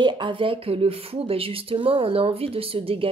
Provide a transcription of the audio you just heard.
Et avec le fou, ben justement, on a envie de se dégager.